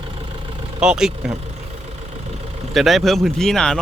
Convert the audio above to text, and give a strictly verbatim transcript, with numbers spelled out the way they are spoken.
ออกอีกครับ จะได้เพิ่มพื้นที่นา